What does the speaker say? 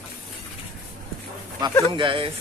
Maklum guys.